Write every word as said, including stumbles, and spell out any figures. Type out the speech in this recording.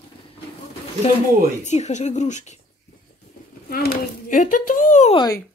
Это мой. Тихо же, игрушки. А мой где? Это твой.